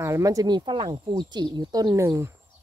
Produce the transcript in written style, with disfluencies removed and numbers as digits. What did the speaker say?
มันจะมีฝรั่งฟูจิอยู่ต้นหนึ่ง